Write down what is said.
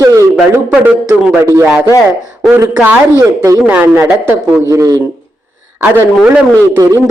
வலுப்படுத்தும்படியாக ஒரு காரியத்தை நான் நடத்தப் போகிறேன். அதன் மூலம் நீ தெரிந்து